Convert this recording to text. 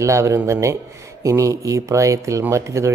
എല്ലാവരും തന്നെ ഇനി ഈ പ്രായത്തിൽ മറ്റൊരു തൊഴിൽ.